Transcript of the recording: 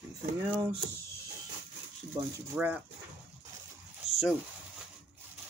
Anything else? Just a bunch of wrap. So.